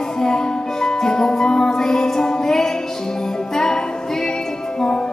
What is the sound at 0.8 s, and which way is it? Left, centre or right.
Music, centre.